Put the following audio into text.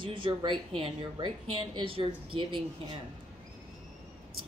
Use your right hand. Your right hand is your giving hand.